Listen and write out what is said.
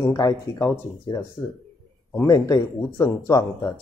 应该提高警觉的是，我们面对无症状的。